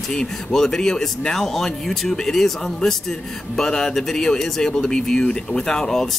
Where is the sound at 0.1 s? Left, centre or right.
Centre.